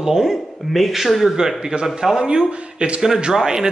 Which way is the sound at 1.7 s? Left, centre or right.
Right.